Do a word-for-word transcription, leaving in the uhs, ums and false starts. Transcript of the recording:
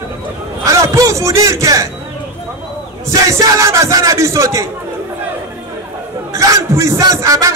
Alors pour vous dire que ces gens-là baza na biso te. Grande puissance.